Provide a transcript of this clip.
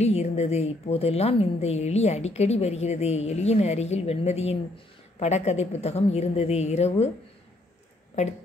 இருந்தது. இப்போதெல்லாம் இந்த எலி அடிக்கடி வருகிறது. எலியின் அருகில் வெண்மதியின் படக்கதை புத்தகம் இருந்தது. இரவு.